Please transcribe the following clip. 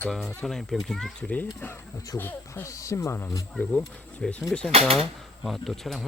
차량의 비용 지출이 주급 80만 원, 그리고 저희 선교센터 또 차량.